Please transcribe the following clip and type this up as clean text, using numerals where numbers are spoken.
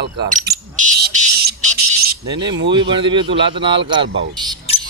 کر۔ نہیں، نہیں، مووی بندی پئی، توں لت نال کر باؤ۔